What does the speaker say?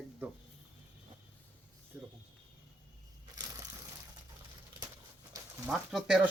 একদম 1350। মাত্র 1300।